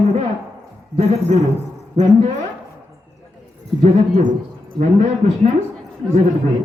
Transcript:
జగద్గురు వందే జగద్గురు వందే కృష్ణం జగద్గురు.